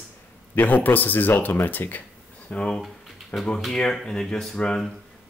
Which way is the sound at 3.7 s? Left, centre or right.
Centre.